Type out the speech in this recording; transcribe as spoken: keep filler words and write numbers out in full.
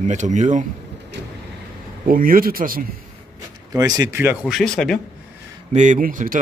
Le mettre au mieux. Hein. Au mieux, de toute façon. On va essayer de plus l'accrocher, ce serait bien. Mais bon, ça m'étonne.